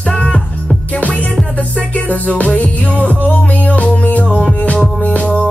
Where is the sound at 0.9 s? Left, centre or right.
Left.